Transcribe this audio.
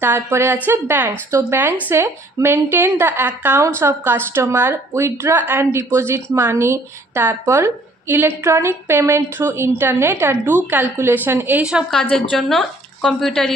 তারপরে আছে ব্যাংকস। তো ব্যাংকসে maintain the accounts of customer, withdraw and deposit money, তারপর electronic payment through internet R do calculation, এইসব কাজের জন্য কম্পিউটার।